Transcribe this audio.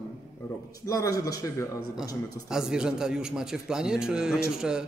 robić. Dla razie dla siebie, a zobaczymy, co z tego. A zwierzęta już macie w planie, czy Znaczy, jeszcze?